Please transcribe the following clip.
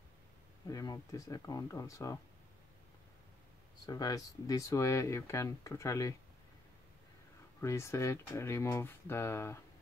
Remove this account also. So guys, this way you can totally reset, remove the